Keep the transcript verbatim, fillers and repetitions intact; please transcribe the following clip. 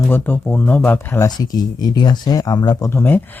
সঙ্গতপূর্ণ বা ফ্যালাসি কি? এটি আছে আমরা প্রথমে।